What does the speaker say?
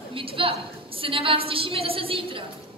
My dva se na vás těšíme zase zítra.